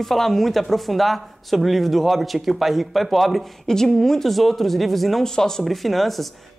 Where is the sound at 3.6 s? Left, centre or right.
Centre.